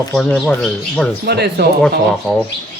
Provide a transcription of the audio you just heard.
พ่อใหญ่บ่ได้ บ่ได้สอ บ่สอเขา